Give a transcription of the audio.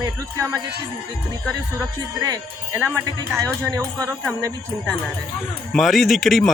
એટલું જ કહેવા માંગીએ છીએ, દીકરીઓ સુરક્ષિત રહે એના માટે કંઈક આયોજન એવું કરો કે અમને બી ચિંતા ના રહે. મારી દીકરી.